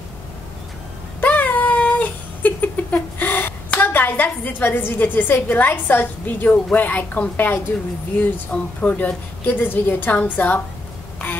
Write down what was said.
Bye. So guys, that is it for this video today. So if you like such video where I compare, I do reviews on product, give this video a thumbs up.